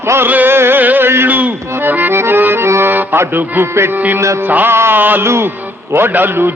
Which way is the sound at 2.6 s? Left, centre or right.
Right.